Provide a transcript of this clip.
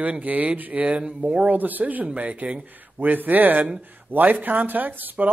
Engage in moral decision-making within life contexts, but